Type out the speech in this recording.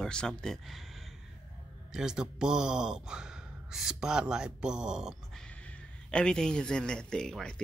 Or something. There's the bulb, spotlight bulb. Everything is in that thing right there.